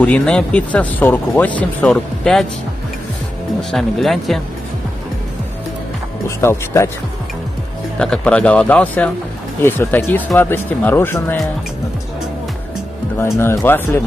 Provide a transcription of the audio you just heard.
Куриная пицца 48, 45. Ну, сами гляньте. Устал читать, так как проголодался. Есть вот такие сладости, мороженое, двойное вафли.